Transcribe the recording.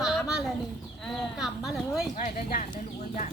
มาแล้วนี่กำมาเลย ไว้ได้ย่านได้ลูกเอ้ยย่าน